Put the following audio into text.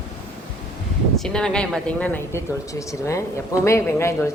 சின்ன வெங்காயம் பார்த்திங்கன்னா நைட்டே தொளிச்சு வச்சுருவேன். எப்போவுமே வெங்காயம் தொளிச்சு.